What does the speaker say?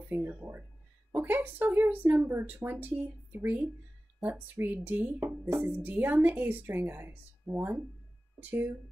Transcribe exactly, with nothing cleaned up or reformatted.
Fingerboard. Okay, so here's number twenty-three. Let's read D. This is D on the A string, guys. One, two,